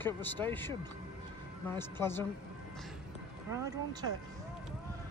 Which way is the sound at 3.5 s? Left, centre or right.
Centre.